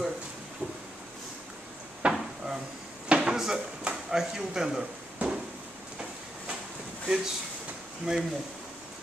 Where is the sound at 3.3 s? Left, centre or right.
Centre.